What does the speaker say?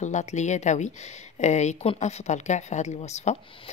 الخلاط اليدوي يكون أفضل كاع في هذه الوصفة.